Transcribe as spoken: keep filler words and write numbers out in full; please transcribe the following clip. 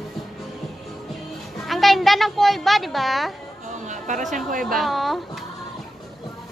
Ang ganda ng kuweba, di ba? Oo nga, para siyang kuweba. Oo.